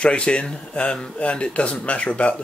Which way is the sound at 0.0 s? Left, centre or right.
Left.